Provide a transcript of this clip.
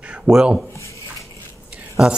Well, I